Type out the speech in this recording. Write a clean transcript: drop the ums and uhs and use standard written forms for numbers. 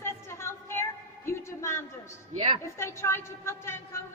Access to healthcare, you demand it. Yeah. If they try to put down COVID